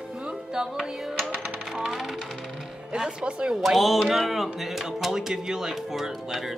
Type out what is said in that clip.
Move W on. Is it supposed to be white? Oh, no, no, no. It'll probably give you like 4 letters.